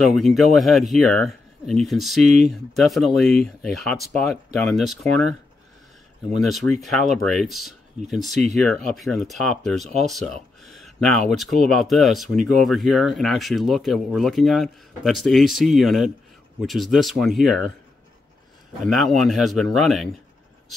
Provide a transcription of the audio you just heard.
So we can go ahead here and you can see definitely a hot spot down in this corner. And when this recalibrates, you can see here up here in the top, there's also. Now, what's cool about this, when you go over here and actually look at what we're looking at, that's the AC unit, which is this one here. And that one has been running.